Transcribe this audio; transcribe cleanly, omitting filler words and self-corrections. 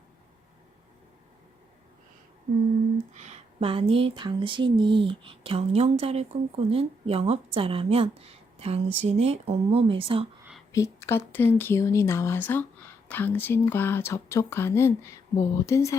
만일 당신이 경영자를 꿈꾸는 영업자라면 당신의 온몸에서 빛 같은 기운이 나와서 당신과 접촉하는 모든